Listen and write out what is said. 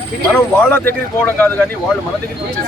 మనం వాళ్ళ దగ్గరికి పోవడం కాదు, కానీ వాళ్ళు మన దగ్గరికి వచ్చేసి.